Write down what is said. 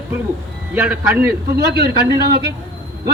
പ്രഭു ഇയാളുടെ കണ്ണ് ഇപ്പൊ നോക്കി, ഒരു കണ്ണുണ്ടോ നോക്കി.